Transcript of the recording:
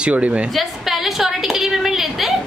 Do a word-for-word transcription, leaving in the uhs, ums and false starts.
C O D में। Just पहले surety के लिए पेमेंट लेते हैं।